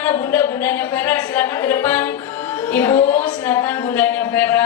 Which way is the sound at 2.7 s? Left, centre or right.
Centre.